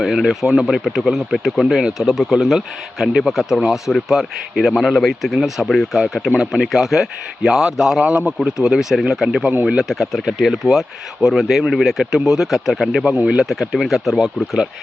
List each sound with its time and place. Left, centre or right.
0.0 s speech: centre
2.6 s speech: centre
8.0 s speech: right
8.4 s speech: centre
13.2 s speech: centre